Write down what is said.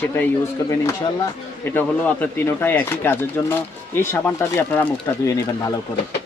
সেটা ইউজ করবেন ইনশাল্লাহ। এটা হলো আপনার তিনোটাই একই কাজের জন্য। এই সাবানটা দিয়ে আপনারা মুখটা ধুয়ে নেবেন ভালো করে।